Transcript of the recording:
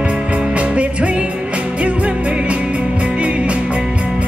Between you and me.